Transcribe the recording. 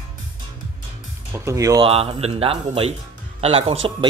Một thương hiệu đình đám của Mỹ. Đây là con sub.